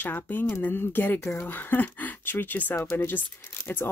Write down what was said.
Shopping and then get it, girl. Treat yourself. And it's